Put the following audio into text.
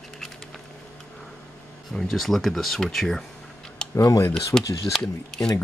I mean, just look at the switch here. Normally the switch is just going to be